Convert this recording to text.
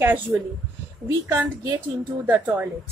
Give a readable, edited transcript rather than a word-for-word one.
Casually, "We can't get into the toilet."